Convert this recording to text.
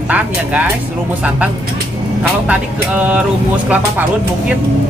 Ya guys, rumus santan. Kalau tadi rumus kelapa parut mungkin.